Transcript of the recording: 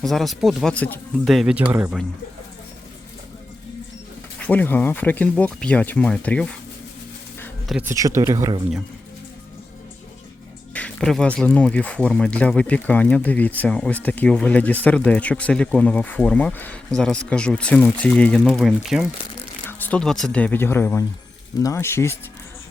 Зараз по 29 гривень. Фольга Фрекен Бок 5 метрів, 34 гривні. Привезли нові форми для випікання. Дивіться, ось такі у вигляді сердечок, силіконова форма. Зараз скажу ціну цієї новинки. 129 гривень на 6.